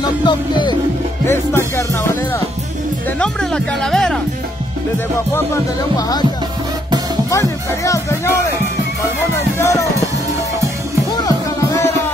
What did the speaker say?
No toque esta carnavalera de nombre La Calavera, desde Huajuapan de León, Oaxaca. Con Banda Imperial, señores, para el mundo entero. Pura calavera.